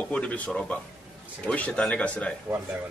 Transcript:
K'o de bɛ sɔrɔ ban. O ye sitanɛ ka sira ye.